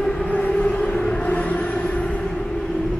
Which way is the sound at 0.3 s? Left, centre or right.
Left.